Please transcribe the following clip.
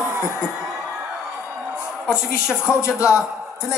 Oczywiście w hołdzie dla